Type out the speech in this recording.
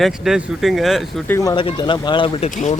Next day shooting ಮಾಡೋಕೆ ಜನ ಭಾಳ ಆಗ್ಬಿಟ್ಟೈತಿ ನೋಡಿ.